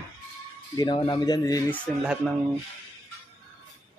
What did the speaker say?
Ginawa namin dyan, nilinis yung lahat ng